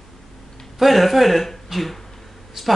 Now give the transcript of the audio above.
Fai vedere, fai vedere. Gira. Spara.